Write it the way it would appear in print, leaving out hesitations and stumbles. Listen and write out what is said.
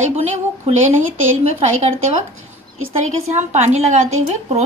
बुने वो खुले नहीं तेल में फ्राई करते वक्त। इस तरीके से हम पानी लगाते हुए क्रॉस।